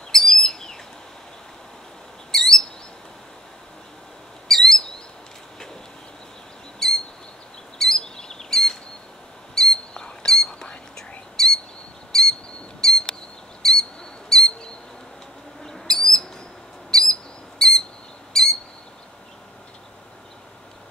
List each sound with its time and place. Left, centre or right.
0.1 s bird vocalization: centre
2.3 s bird: centre
4.5 s bird: centre
6.8 s bird: centre
7.8 s chirp: centre
9.6 s squawk: centre
10.5 s whispering: left
11.0 s whispering: centre
12.1 s bird: centre
15.6 s owl: centre
16.9 s bird: centre